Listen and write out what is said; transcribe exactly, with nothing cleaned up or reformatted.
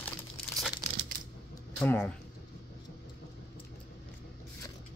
Come on.